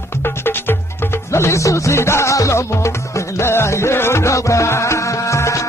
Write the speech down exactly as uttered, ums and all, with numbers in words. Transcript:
Lórí sùn ti dá lọ́mọ ilẹ̀ ayé ó dọ́gba.